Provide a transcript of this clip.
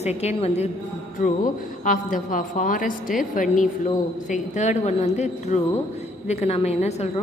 Second வந்து true of the forest ferny flow. Third one வந்து true. இதுக்கு நம்ம என்ன சொல்கிறோம்?